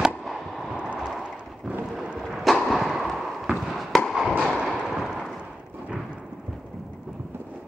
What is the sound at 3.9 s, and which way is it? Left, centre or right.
Fireworks, centre.